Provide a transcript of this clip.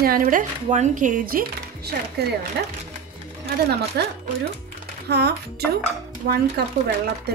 ഞാനിവിടെ 1 kg ശർക്കരയുണ്ട്. അത് നമുക്ക് ഒരു 1/2 to 1 cup വെള്ളത്തിൽ.